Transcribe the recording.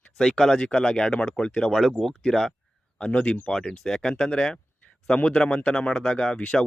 Psychological ಆಗಿ add ಮಾಡ್ಕೊಳ್ತೀರಾ, ಒಳಗೆ ಹೋಗ್ತೀರಾ ಅನ್ನೋದು ಇಂಪಾರ್ಟೆಂಟ್ಸ್. ಯಾಕಂತಂದರೆ ಸಮುದ್ರ ಮಂಥನ ಮಾಡಿದಾಗ ವಿಷ.